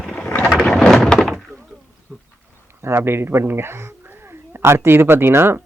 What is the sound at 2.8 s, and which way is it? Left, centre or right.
Speech, right.